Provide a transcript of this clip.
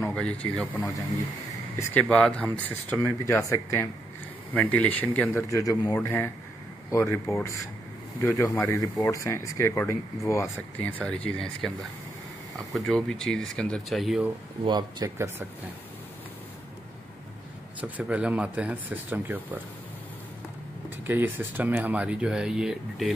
होगा, ये चीज़ें ओपन हो जाएंगी। इसके बाद हम सिस्टम में भी जा सकते हैं। वेंटिलेशन के अंदर जो जो मोड हैं और रिपोर्ट्स, जो जो हमारी रिपोर्ट्स हैं इसके अकॉर्डिंग वो आ सकती हैं सारी चीज़ें इसके अंदर। आपको जो भी चीज़ इसके अंदर चाहिए हो वो आप चेक कर सकते हैं। सबसे पहले हम आते हैं सिस्टम के ऊपर, ठीक है। ये सिस्टम में हमारी जो है ये डिटेल।